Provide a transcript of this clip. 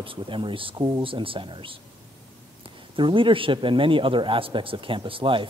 With Emory's schools and centers. Through leadership and many other aspects of campus life,